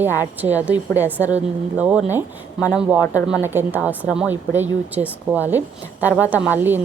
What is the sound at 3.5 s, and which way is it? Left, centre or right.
A woman's voice, centre.